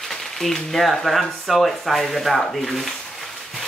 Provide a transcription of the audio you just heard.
Enough, but I'm so excited about these.